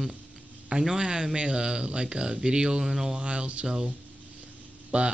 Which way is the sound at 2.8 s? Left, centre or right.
Centre.